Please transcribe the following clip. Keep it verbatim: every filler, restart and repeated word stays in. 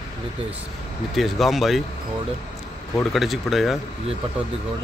नितेश। नितेश, गांव भाई? खोड़। खोड़ कड़े चिक पड़े है? ये पटौदी खोड़।